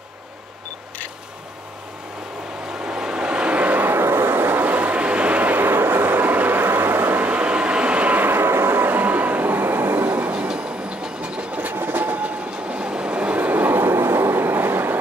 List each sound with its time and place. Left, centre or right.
2.8 s vehicle: right
3.8 s vehicle: right
5.6 s vehicle: right
7.2 s vehicle: right
8.2 s train: right
10.5 s train: right
11.7 s train: right
12.6 s train: right
13.5 s train: right